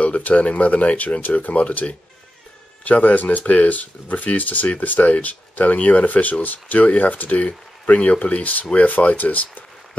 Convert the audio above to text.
Of turning Mother Nature into a commodity. Chavez and his peers refused to cede the stage, telling UN officials, "Do what you have to do, bring your police, we're fighters."